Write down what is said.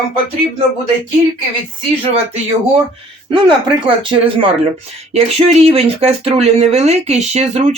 Вам потрібно буде тільки відсіжувати його, ну, наприклад, через марлю. Якщо рівень в каструлі невеликий, ще зручно.